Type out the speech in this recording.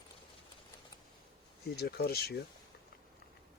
İyice karışıyor.